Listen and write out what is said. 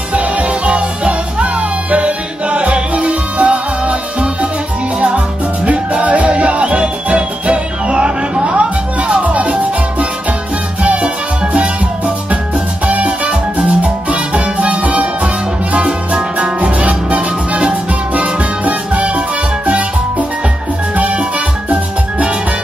Hermosa, qué linda es. Linda, chula mejilla, linda ella, ¡Dame mambo!